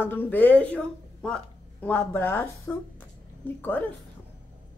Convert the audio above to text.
Um beijo, um abraço de coração.